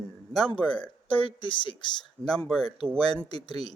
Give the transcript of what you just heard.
Number 36, number 23.